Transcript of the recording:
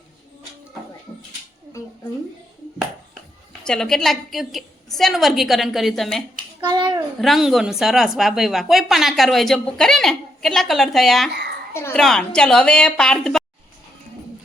ચલો, કેટલા શેનું વર્ગીકરણ કર્યું તમે? કલર. રંગોનું. સરસ, વાહ ભાઈ વાહ. કોઈ પણ આકાર હોય, જો કરે ને, કેટલા કલર થયા? ત્રણ. ચલો, હવે પાર્થ.